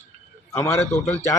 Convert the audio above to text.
અમારે ટોટલ ચાર.